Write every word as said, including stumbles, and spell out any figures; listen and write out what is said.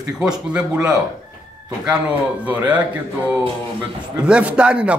Ευτυχώς που δεν πουλάω. Το κάνω δωρεά και το με τους φίλους μου. Δεν φτάνει να